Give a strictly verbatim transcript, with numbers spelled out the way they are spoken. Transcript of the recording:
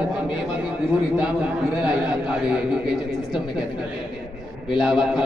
මේ වගේ ගුරුවරු ඉතාම විරලයි ලංකාවේ එඩියුකේෂන් සිස්ටම් එක ඇතුලේ. වෙලාවක්.